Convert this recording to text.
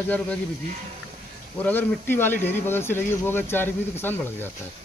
1000 रुपये की बिकी, और अगर मिट्टी वाली ढेरी बगल से लगी वो अगर 4 रुपये तो किसान भड़क जाता है।